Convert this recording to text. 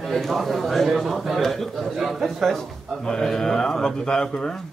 Ja, wat doet hij ook alweer?